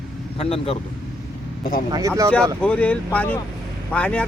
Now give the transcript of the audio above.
खंडन करतो. आमच्या फोर येईल पाणी पाण्या.